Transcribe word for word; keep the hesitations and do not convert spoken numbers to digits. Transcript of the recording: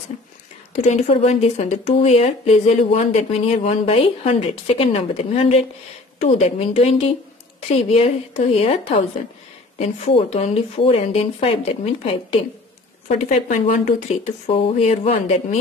So twenty-four point this one, the two here place value one, that means here one by hundred. Second number, that means hundred. two, that means twenty. three here, so here thousand. Then four, so only four, and then five, that means five ten. forty-five point one two three, so four here one, that means.